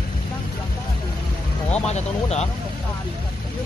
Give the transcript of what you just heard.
อ๋อมาจากตรงนู้นเหรอ?